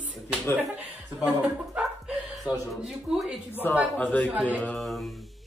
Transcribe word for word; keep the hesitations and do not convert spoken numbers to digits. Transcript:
Ok, bref, c'est pas grave. Ça, je. Du coup, et tu portes Ça pas comme avec chaussures avec. euh,